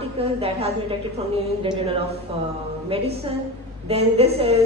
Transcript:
Article that has been detected from New England Journal of Medicine. Then this is